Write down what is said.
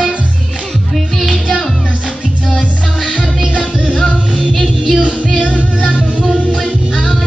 Bring me down, I said because I'm happy, clap along. If you feel like a room without.